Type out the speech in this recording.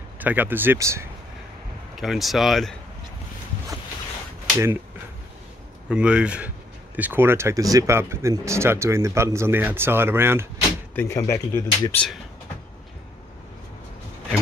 Take up the zips, go inside, then remove this corner, take the zip up, then start doing the buttons on the outside around, then come back and do the zips. And